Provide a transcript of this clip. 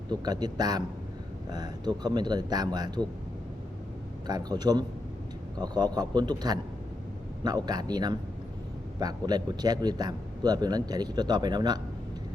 ทุกการติดตาม ทุกคอมเมนต์ทุกการติดตามว่าทุก การเข้าชม ก็ขอขอบคุณทุกท่านณโอกาสนี้นำ ฝากกดไลค์กดแชร์กดติดตาม เพื่อเป็นกำลังใจในคลิปต่อๆไปนะเนาะ